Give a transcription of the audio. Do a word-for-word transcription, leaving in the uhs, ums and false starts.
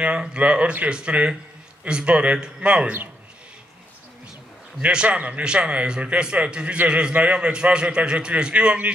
Dla orkiestry z Borek Małych. Mieszana, mieszana jest orkiestra. Tu widzę, że znajome twarze, także tu jest i Łomnica.